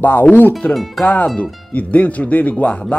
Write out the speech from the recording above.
Baú trancado e dentro dele guardado.